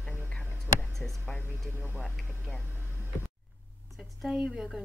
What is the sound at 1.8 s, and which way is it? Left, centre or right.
Speech, left.